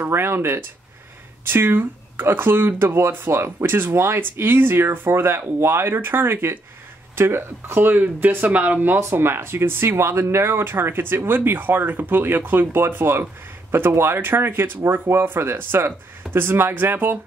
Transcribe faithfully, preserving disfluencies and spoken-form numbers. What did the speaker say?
Around it to occlude the blood flow, which is why it's easier for that wider tourniquet to occlude this amount of muscle mass. You can see why the narrower tourniquets, it would be harder to completely occlude blood flow, but the wider tourniquets work well for this. So this is my example.